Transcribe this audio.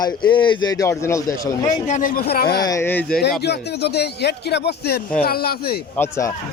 এই যে এটা অরিজিনাল দেশাল এই দেন এই বছর আবার। হ্যাঁ, এই যে এটা আপনার। এই থেকে যদি এট কিরা বসছেন চাল্লা আছে। আচ্ছা।